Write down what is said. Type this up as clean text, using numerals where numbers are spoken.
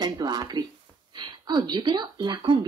Acri. Oggi però la combinazione.